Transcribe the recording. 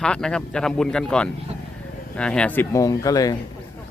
ระนะครับ จะทำบุญกันก่อน นะแห่10 โมงก็เลย